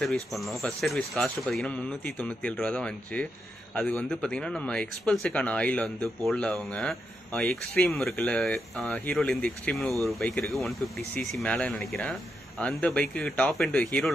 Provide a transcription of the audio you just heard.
Service பண்ணோம். First service cost பார்த்தீங்கன்னா 397 ரூபா தான் வந்துச்சு. அது வந்து பார்த்தீங்கன்னா நம்ம எக்ஸ்பல்ஸுக்கான ஆயில் வந்து போடல அவங்க. எக்ஸ்ட்ரீம் இருக்குல்ல, ஹீரோலேருந்து எக்ஸ்ட்ரீம்னு ஒரு பைக் இருக்குது, 150 cc மேலே நினைக்கிறேன். அந்த bike top end hero.